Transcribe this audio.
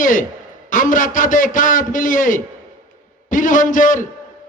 আমরা কাঁধে কাঁধ মিলিয়ে পীরগঞ্জের।